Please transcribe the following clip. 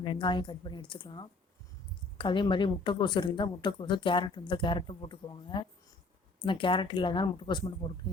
வெங்காயம் கட் பண்ணி எடுத்துக்கலாம். அதே மாதிரி முட்டைக்கோஸ் இருந்தால் முட்டைக்கோசு, கேரட் இருந்தால் கேரட்டும் போட்டுக்கோங்க. நான் கேரட் இல்லாதனால முட்டைக்கோஸ் மட்டும் போட்டுக்கிட்டேன்.